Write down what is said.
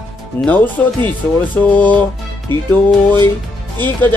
900થી 1600, Titoi 1000.